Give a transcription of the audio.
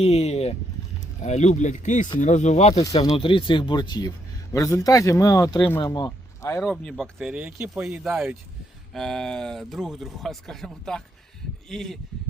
Люблять кисень, розвиватися внутрі цих буртів. В результаті ми отримуємо аеробні бактерії, які поїдають друг друга, скажімо так, і